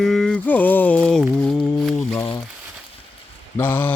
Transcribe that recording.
뜨거우나.